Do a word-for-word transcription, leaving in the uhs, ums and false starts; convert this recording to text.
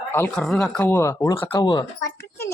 ಅಲ್ಲಿ ಕರ್ರಗ್ ಅಕ್ಕವು, ಉಳಕ್ ಅಕ್ಕವು.